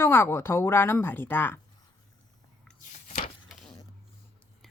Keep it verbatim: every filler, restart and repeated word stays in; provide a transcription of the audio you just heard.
허용하고 도우라는 말이다.